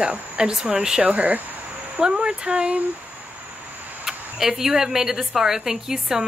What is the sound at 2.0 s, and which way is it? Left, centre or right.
Speech, right.